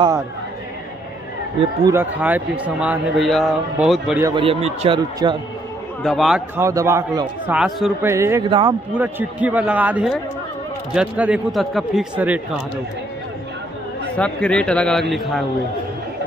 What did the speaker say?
ये पूरा खाए पिए सामान है भैया, बहुत बढ़िया बढ़िया मिक्सचर उच्चर, दबा के खाओ दबा के लो। 700 रुपये एक दाम पूरा चिट्ठी पर लगा दे, जतका देखो ततका फिक्स रेट कहा दो, सबके रेट अलग अलग लिखाए हुए।